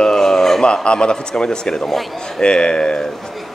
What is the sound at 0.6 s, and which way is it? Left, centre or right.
A man's voice, left.